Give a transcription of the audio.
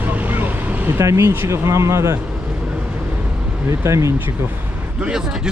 Витаминчиков нам надо. Витаминчиков. Турецкий.